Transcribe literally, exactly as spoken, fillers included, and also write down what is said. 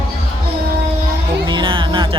มุมนี้น่าน่าจะ